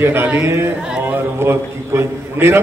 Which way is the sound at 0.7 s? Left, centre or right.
Centre.